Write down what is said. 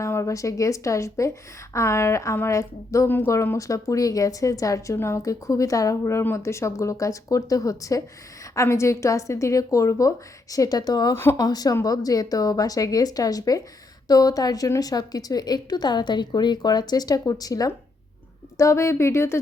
আমার বাসায় গেস্ট আসবে আর আমার একদম গরম মশলা পুড়িয়ে গেছে, যার জন্য আমাকে খুবই তাড়াহুড়োর মধ্যে সবগুলো কাজ করতে হচ্ছে। আমি যে একটু আস্তে ধীরে করব সেটা তো অসম্ভব, যেহেতু বাসায় গেস্ট আসবে। তো তার জন্য সব কিছু একটু তাড়াতাড়ি করেই করার চেষ্টা করছিলাম। তবে ভিডিওতে